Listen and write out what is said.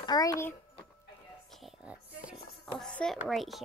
Alrighty. Okay, let's see. I'll sit right here.